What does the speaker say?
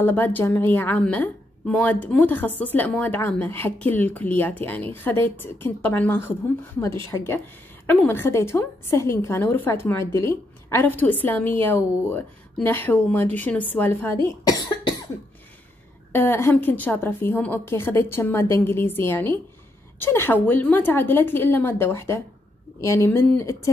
متطلبات جامعية عامة، مواد مو تخصص، لا، مواد عامة حق كل الكليات يعني. خذيت، كنت طبعا ما أخذهم، ما أدري إيش حقه، عموما خذيتهم، سهلين كانوا ورفعت معدلي. عرفتوا إسلامية ونحو وما أدري شنو السوالف هذه، هم كنت شاطرة فيهم. okay، خذيت كم مادة إنجليزي يعني، كان أحول، ما تعادلت لي إلا مادة واحدة يعني من.